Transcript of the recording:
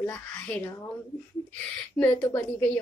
बोला हाय राम, मैं तो बनी गई।